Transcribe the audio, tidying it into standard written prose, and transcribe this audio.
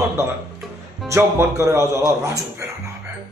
अड्डा है, जब मन करे आ जाना, राजू मेरा नाम है।